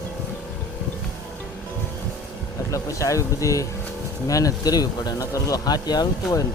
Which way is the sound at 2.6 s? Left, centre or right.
Left.